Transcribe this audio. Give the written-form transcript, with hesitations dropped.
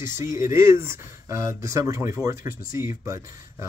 It is December 24th, Christmas Eve, but